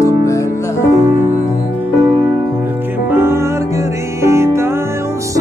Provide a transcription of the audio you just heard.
Bella, perché Margherita è un